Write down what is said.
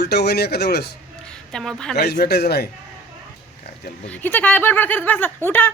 उलट होईन एखाद्या वेळेस. त्यामुळे भांडायचं. काहीच भेटायचं नाही काय त्याला बघ. इथं काय बडबड करत बसला? उठा.